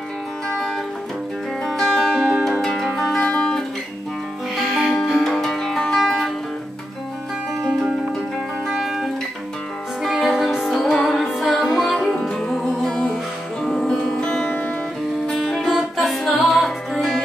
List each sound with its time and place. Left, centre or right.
1.7 s music: centre
3.3 s guitar: centre
4.6 s music: centre
8.7 s music: centre
10.1 s music: centre
10.8 s music: centre
11.2 s music: centre